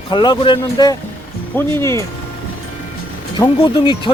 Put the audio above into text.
갈라 그랬는데 본인이 경고등이